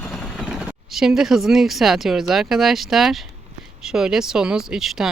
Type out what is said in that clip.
Şimdi hızını yükseltiyoruz arkadaşlar. Şöyle son hız 3 tane.